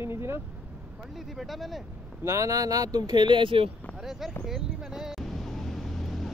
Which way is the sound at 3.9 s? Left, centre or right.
Centre.